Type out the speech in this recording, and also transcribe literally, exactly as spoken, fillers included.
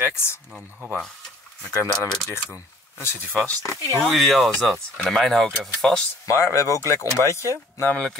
Dan hoppa. Dan kan je hem daarna weer dicht doen. Dan zit hij vast. Ideaal. Hoe ideaal is dat? En de mijne hou ik even vast. Maar we hebben ook lekker ontbijtje. Namelijk